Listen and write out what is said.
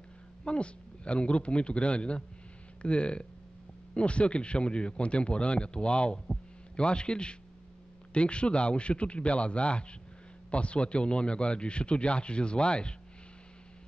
Mas não, era um grupo muito grande, né? Quer dizer, não sei o que eles chamam de contemporâneo, atual. Eu acho que eles têm que estudar. O Instituto de Belas Artes passou a ter o nome agora de Instituto de Artes Visuais.